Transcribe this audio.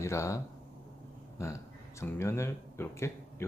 아니라 정면을 이렇게.